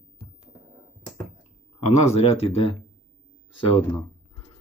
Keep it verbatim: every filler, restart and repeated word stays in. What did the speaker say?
А в нас заряд іде все одно.